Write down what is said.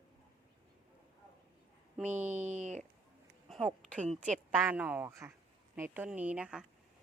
มี6 ถึง 7ตาหน่อค่ะ ในต้นนี้นะคะ